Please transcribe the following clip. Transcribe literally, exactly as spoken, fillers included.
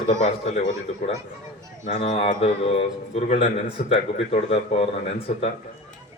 Thotadappa hostel ಓದಿದ್ದು ಕೂಡ ನಾನು. ಅದ್ರದ್ದು ಗುರುಗಳನ್ನ ನೆನೆಸುತ್ತಾ, ಗುಬ್ಬಿ ತೋಟದಪ್ಪ ಅವ್ರನ್ನ ನೆನೆಸುತ್ತಾ.